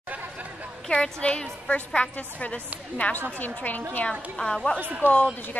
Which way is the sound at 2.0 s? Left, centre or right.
Left.